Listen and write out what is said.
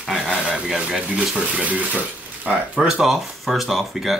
All right. We gotta do this first. We gotta do this first. All right. First off, we got.